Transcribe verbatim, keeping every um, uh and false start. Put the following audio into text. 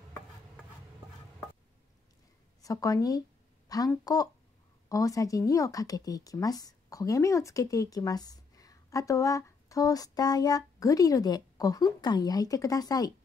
そこにパン粉大さじにをかけていきます。焦げ目をつけていきます。あとはトースターやグリルでごふんかん焼いてください。